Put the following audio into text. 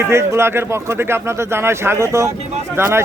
Fish ব্লগের পক্ষ থেকে আপনাদের জানাই স্বাগত জানাই।